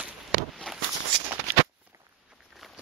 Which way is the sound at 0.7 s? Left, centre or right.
Centre.